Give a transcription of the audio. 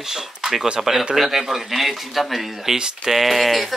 Because apparently Espérate, porque tiene distintas medidas. It's 10.